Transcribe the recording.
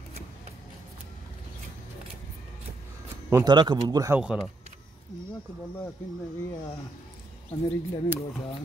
وانت راكب وتقول حاول خلاص. أنا راكب والله، كنا هي أنا رجلي أنا الوجعان.